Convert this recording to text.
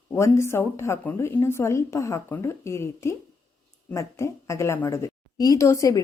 ಒಂದು ಸೌಟ್ ಹಾಕ್ಕೊಂಡು ಇನ್ನೊಂದು ಸ್ವಲ್ಪ ಹಾಕ್ಕೊಂಡು ಈ ರೀತಿ ಮತ್ತೆ ಅಗಲ ಮಾಡೋದು. ಈ ದೋಸೆ.